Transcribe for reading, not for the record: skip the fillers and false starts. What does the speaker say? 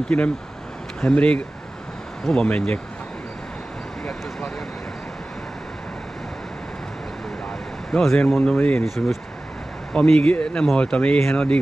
Ki nem, nemrég hova menjek? De azért mondom, hogy én is, hogy most amíg nem haltam éhen, addig.